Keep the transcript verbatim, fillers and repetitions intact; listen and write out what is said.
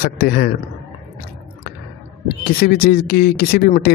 सकते हैं। किसी भी चीज़ की किसी भी मटेरियल।